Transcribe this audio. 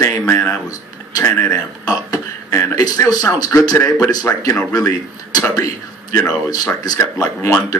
Man, I was tearing that amp up. And it still sounds good today, but it's like, you know, really tubby. You know, it's like it's got like one